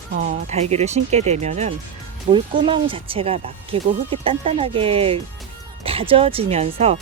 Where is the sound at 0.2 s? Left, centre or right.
Right.